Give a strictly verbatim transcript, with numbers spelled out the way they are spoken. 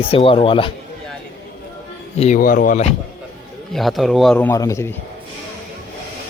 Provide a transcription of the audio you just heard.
से वारू आला, हे वारू आलाय. या हातावर वारू मारून घ्यायची ती.